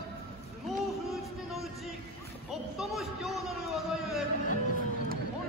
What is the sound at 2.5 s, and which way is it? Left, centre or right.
A man's voice, centre.